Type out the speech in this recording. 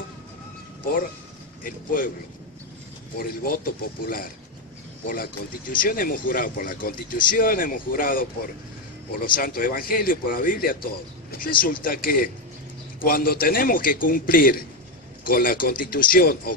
Por el pueblo, por el voto popular, por la Constitución hemos jurado, por la Constitución hemos jurado, por los Santos Evangelios, por la Biblia, todo. Resulta que cuando tenemos que cumplir con la Constitución o